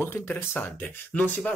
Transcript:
Molto interessante. Non si va.